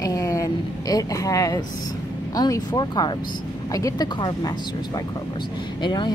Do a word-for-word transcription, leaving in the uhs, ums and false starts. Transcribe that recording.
And it has only four carbs. I get the Carb Masters by Kroger's. It only